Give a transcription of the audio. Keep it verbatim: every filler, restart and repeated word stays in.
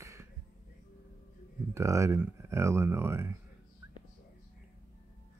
Died in Illinois.